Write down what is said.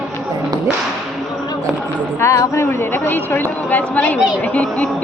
প্যান্ডেলে কালী পুজো দেখতে। হ্যাঁ, ওখানে উড়ে যায়। দেখো, এই শরীর গাছ মানেই উড়ে যায়।